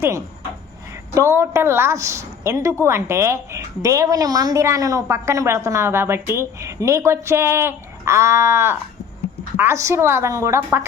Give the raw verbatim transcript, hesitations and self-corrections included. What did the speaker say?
Total loss. ఎందుకు అంటే దేవుని మందిరాన్ని నువ్వు పక్కన పెడుతున్నావు కాబట్టి నీకొచ్చే ఆ ఆశీర్వాదం కూడా పక్క.